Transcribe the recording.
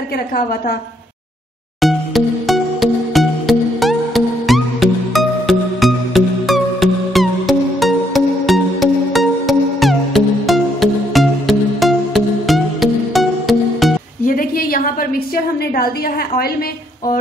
करके रखा हुआ था। ये देखिए यहाँ पर मिक्सचर हमने डाल दिया है ऑयल में और।